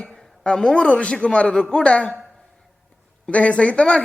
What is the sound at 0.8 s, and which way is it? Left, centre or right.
Speech, left.